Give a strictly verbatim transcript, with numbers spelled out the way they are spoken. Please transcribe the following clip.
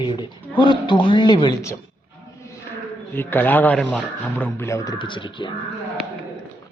ഒരു തുള്ളി വെളിച്ചം ഈ കലാകാരന്മാർ നമ്മുടെ മുമ്പിൽ അവതരിപ്പിച്ചിരിക്കുകയാണ്.